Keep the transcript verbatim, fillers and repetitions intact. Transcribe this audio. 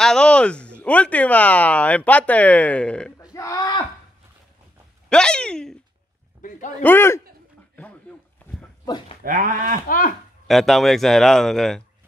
A dos. Última. Empate. ¡Ay! ¡Uy! ¡Ah! Ya está muy exagerado, ¿no crees?